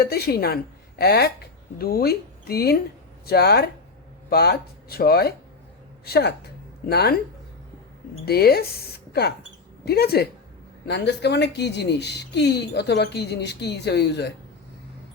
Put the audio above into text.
সেই নান। 1 2 3 4 5 6 7, নান দেশকা, ঠিক আছে? নান দেশকা মানে কি জিনিস, কি অথবা কি জিনিস, কি হিসেবে ইউজ হয়।